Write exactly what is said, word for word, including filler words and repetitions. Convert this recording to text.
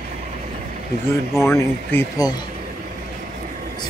Good morning, people. It's